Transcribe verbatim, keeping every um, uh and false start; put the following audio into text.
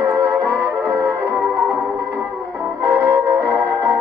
(no speech)